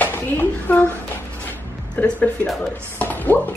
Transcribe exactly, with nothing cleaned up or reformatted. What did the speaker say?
Y uh, tres perfiladores. Uh.